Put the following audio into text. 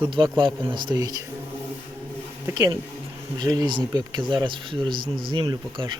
Тут два клапана стоїть. Такі желізні пипки, зараз знімлю, покажу.